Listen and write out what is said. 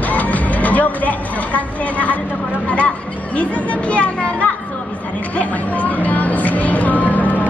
丈夫で速乾性のあるところから水抜き穴が装備されておりました。